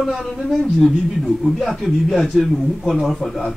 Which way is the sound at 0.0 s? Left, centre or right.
Centre.